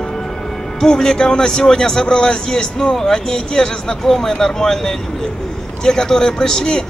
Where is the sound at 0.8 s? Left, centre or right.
Centre.